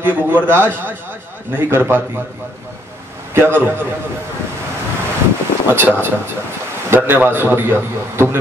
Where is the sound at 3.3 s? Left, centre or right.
Right.